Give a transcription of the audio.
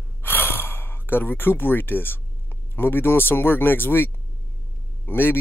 Gotta recuperate this. I'm gonna be doing some work next week. Maybe.